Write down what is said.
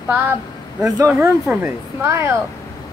Bob. There's no room for me. Smile.